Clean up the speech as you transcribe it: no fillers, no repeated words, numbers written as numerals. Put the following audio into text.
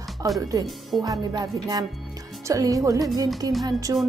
ở đội tuyển U23 Việt Nam. Trợ lý huấn luyện viên Kim Han Chun.